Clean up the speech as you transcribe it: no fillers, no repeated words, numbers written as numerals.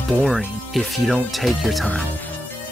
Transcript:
boring if you don't take your time.